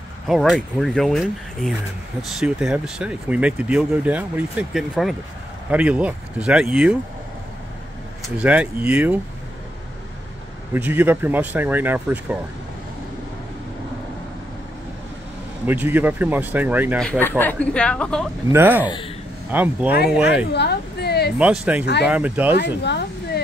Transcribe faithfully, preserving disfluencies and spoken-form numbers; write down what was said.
All right, we're gonna go in and let's see what they have to say. Can we make the deal go down? What do you think? Get in front of it. How do you look? Is that you? Is that you? Would you give up your Mustang right now for his car? Would you give up your Mustang right now for that car? No. No. I'm blown away. I, I love this. I, Mustangs are dime a dozen. I love this.